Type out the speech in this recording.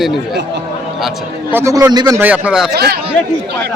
নিবে। আচ্ছা, কতগুলো নেবেন ভাই আপনারা আজকে?